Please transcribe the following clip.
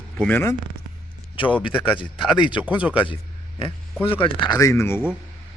보면은 저 밑에까지 다 돼 있죠. 콘솔까지. 예? 콘솔까지 다 돼 있는 거고.